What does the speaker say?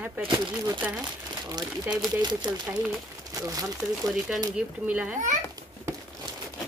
पैर पूजी होता है और इदाई विदाई तो चलता ही है। तो हम सभी को रिटर्न गिफ्ट मिला है।